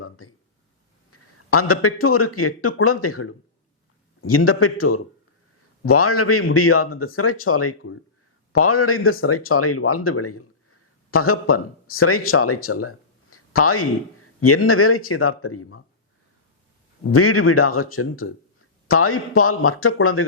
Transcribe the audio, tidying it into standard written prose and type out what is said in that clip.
குழந்தை. அந்த பெற்றோருக்கு 8 குழந்தைகளும் இந்த பெற்றோரும் வாழவே முடியாத அந்த சிறைச்சாலைக்குள், பாழடைந்த சிறைச்சாலையில் வாழ்ந்த வேளையில் தகப்பன் சிறைச்சாலை செல்ல தாய் என்ன வேலை செய்தார் தெரியுமா? வீடு வீடாக சென்று தாய்ப்பால் மற்ற குழந்தைகள்.